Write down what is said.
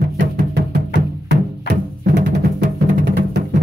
(no speech)